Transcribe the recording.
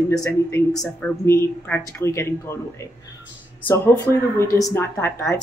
Missed anything except for me practically getting blown away. So hopefully the wind is not that bad.